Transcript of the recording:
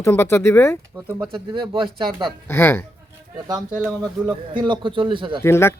প্রথম বাচ্চা দিবে। প্রথম বাচ্চা দিবে, বয়স 4 দাঁত। হ্যাঁ। এটার দাম চাইলাম আমরা 2 লক্ষ 3,40,000। 3 লাখ।